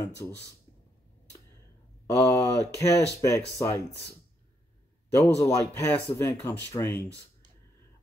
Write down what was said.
Rentals. Cashback sites. Those are like passive income streams.